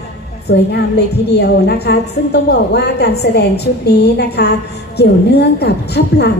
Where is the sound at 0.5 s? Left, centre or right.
Left.